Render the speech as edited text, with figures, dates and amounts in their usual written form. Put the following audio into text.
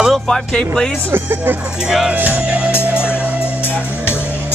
A little 5K, please. You got it.